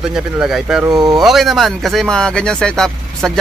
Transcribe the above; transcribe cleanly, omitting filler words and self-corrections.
Doon niya pinalagay. Pero okay naman kasi mga ganyan setup, sadya.